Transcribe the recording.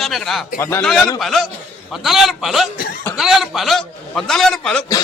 14,000 రూపాయలు, 14,000 రూపాయలు, 14,000 రూపాయలు, 14,000 రూపాయలు.